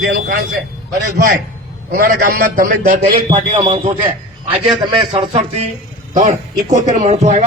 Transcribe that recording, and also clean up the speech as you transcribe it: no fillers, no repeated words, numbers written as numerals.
એનું કારણ છે પરેશભાઈ, અમારા ગામમાં તમે દરેક પાર્ટીના માણસો છે. આજે તમે 67થી 3 71 માણસો આવ્યા.